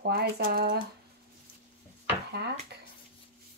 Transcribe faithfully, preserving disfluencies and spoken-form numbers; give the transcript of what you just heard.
Twiza pack.